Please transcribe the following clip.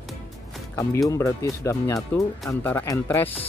Kambium berarti sudah menyatu antara entres